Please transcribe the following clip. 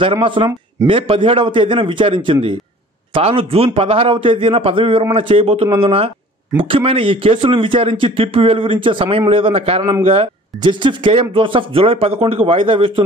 ధర్మాసనం మే 17వ తేదీన విచారించింది. తాను జూన్ 16వ తేదీన పదవీ విరమణ చేయబోతున్నందున ముఖ్యమైన ఈ కేసులను విచారించి తీర్పు వెలువరించే సమయం లేదన్న కారణంగా justice KM Joseph July 11కు వాయిదా వేస్తూ.